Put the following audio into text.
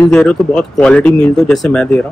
दे रहे हो तो बहुत क्वालिटी मील दो, जैसे मैं दे रहा हूँ।